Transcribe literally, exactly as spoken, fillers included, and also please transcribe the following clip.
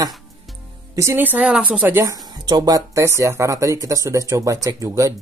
Nah, di sini saya langsung saja coba tes ya, karena tadi kita sudah coba cek juga.